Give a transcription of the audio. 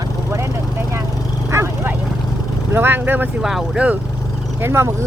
กูบ่ได้หนึ่งได้ยัง อ้าว ไว้ ระวังเด้อ มันสิเว้าเด้อ เห็นบ่ มื้อ